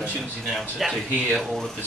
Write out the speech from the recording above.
Opportunity now to hear all of the